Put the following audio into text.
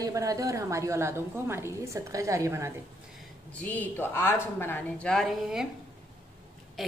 बना दे और हमारी औलादों को हमारे लिए सदका जारिया बना दे। जी तो आज हम बनाने जा रहे हैं।